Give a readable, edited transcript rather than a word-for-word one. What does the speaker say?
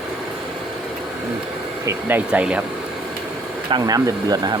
เผ็ดได้ใจเลยครับ ตั้งน้ำเดือดๆนะครับ